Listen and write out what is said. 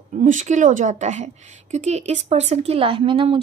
मुश्किल हो जाता है, क्योंकि इस पर्सन की लाइफ में ना मुझे।